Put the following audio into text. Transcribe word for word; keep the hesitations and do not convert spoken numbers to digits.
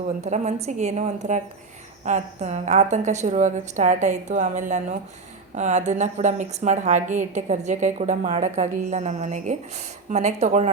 ಒಂಥರ ಮನಸ್ಸಿಗೆ ಏನೋ ಒಂಥರ ಆತಂಕ ಶುರುವಾಗೋಕ್ಕೆ ಸ್ಟಾರ್ಟ್ ಆಯಿತು. ಆಮೇಲೆ ನಾನು ಅದನ್ನು ಕೂಡ ಮಿಕ್ಸ್ ಮಾಡಿ ಹಾಗೆ ಇಟ್ಟೆ. ಕರ್ಜಿಕಾಯಿ ಕೂಡ ಮಾಡೋಕ್ಕಾಗಲಿಲ್ಲ ನಮ್ಮ ಮನೆಗೆ. ಮನೆಗೆ ತೊಗೊಳ್ಳೋಣ.